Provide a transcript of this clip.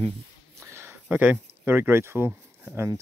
Okay, very grateful and